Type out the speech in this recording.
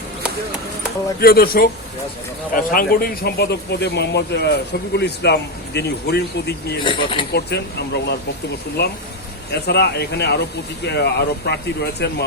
প্রিয় দর্শক, সাংগঠনিক সম্পাদক পদে মোহাম্মদ শফিকুল ইসলাম, যিনি হরিণ প্রতীক নিয়ে নির্বাচন করছেন, আমরা ওনার বক্তব্য শুনলাম। এছাড়া এখানে আরো প্রার্থী রয়েছেন।